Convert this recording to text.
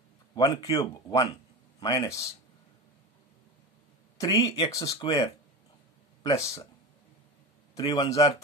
1 cube 1 minus 3x square plus 3 1s are.